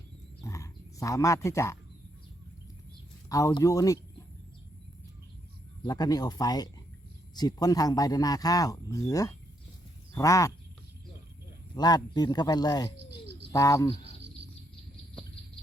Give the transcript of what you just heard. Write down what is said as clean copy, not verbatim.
สามารถที่จะ เอายูนิก แล้วก็นีโอไฟ ฉีดพ่นทางใบนาข้าว หรือ ราดดินเข้าไปเลย ตาม